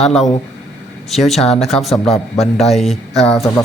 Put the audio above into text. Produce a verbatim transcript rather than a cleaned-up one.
เรา เชี่ยวชาญนะครับสำหรับบันไดสำหรับ